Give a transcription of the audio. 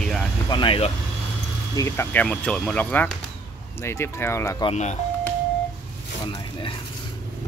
Là những con này rồi, đi tặng kèm một chổi, một lọc rác. Đây tiếp theo là con này nữa.